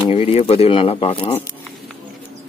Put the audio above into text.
நீங்கள் வீடியோ பதிவில் நல்லா பார்க்கலாம்.